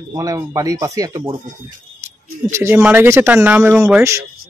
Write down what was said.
মানে বাড়ির পাশেই একটা বড় পুকুরে। আচ্ছা, যে মারা গেছে তার নাম এবং বয়স?